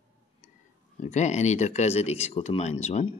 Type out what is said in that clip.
Okay, and it occurs at x equal to minus 1.